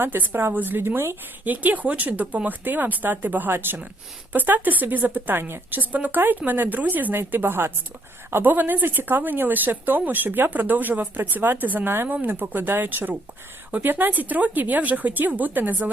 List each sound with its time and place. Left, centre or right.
0.0 s speech: right
1.5 s speech: right
5.4 s a woman's voice: right
5.8 s speech: right